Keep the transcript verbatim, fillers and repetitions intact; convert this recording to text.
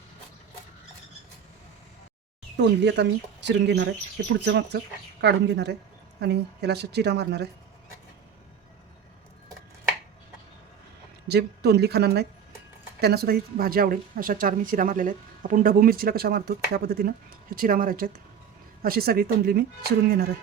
तोंडली आता मी चिरून घेणार आहे. हे पुढचं मागचं काढून घेणार आहे आणि ह्याला अशा चिरा मारणार आहे. जे तोंडली खाणार नाहीत त्यांनासुद्धा ही भाजी आवडेल. अशा चार मी चिरा मारलेल्या आहेत. आपण ढबू मिरचीला कशा मारतो त्या पद्धतीनं हे चिरा मारायच्या आहेत. अशी सगळी तोंडली मी चिरून घेणार आहे.